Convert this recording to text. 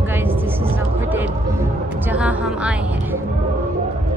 Guys, this is the hotel जहाँ हम आए हैं।